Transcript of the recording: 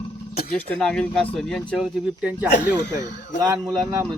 ज्येष्ठ नागरिक असन, यांच्यावरती बिबट्यांचे हल्ले होत आहे. लहान मुलांना.